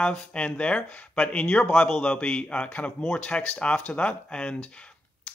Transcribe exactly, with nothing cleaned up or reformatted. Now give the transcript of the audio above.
End there, but in your Bible there'll be uh, kind of more text after that, and